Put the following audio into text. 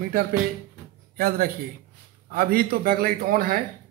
Metre पे, याद रखिए। अभी तो बैकलाइट ऑन है।